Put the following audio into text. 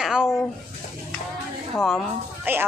เอา หอม เอ้ยเอา